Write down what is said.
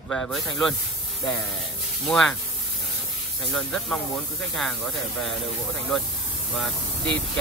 Về với Thành Luân để mua hàng. Thành Luân rất mong muốn quý khách hàng có thể về đồ gỗ Thành Luân và đi.